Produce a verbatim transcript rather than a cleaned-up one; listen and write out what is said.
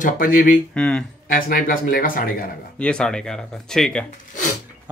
छप्पन G B हम्म S nine plus मिलेगा साढ़े ग्यारह का। ये साढ़े ग्यारह का, ठीक है।